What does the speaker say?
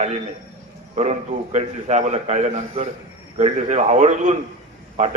आली नाही. परंतु कर्डिले साहेबाला कळल्यानंतर कर्डिले साहेब आवर्जून.